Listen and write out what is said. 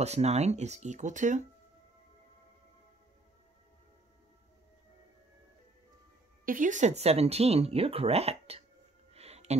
Plus 9 is equal to? If you said 17, you're correct. And